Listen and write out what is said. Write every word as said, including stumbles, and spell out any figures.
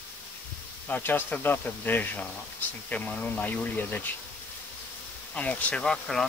La această dată deja suntem în luna iulie, deci am observat că la